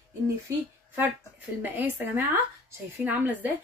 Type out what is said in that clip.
ان في فرق في المقاس يا جماعة، شايفين عامله إزاي؟